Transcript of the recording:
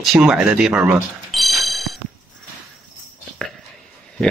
清白的地方吗？